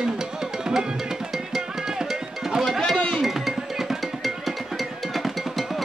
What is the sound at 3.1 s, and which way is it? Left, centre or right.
Music, centre.